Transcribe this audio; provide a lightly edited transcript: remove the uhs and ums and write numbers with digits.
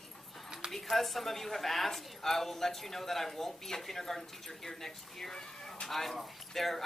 Because some of you have asked, I will let you know that I won't be a kindergarten teacher here next year. I'm there.